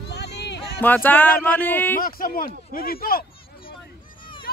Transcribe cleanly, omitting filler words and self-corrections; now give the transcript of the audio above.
Well done, Money. Mark someone. Who have you got?